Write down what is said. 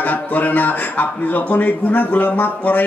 আঘাত করে না। আপনি যখন এই গুনাহগুলা মাফ করাই।